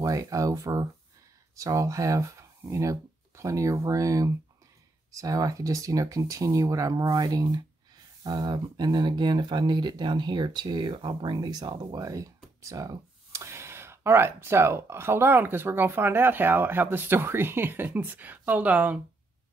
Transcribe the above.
Way over, so I'll have, you know, plenty of room, so I could just, you know, continue what I'm writing. And then again, if I need it down here too, I'll bring these all the way. So, all right, so hold on, because we're going to find out how the story ends. Hold on.